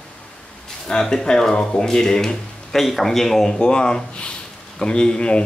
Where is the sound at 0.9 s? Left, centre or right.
Centre.